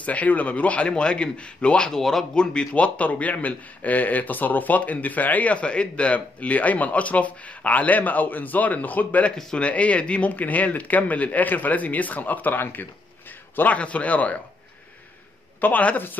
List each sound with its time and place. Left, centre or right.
0.0 s a man's voice: left
1.9 s speech: centre
2.3 s a man's voice: centre; by 12.8 s left
13.7 s a man's voice: left
15.6 s a man's voice: left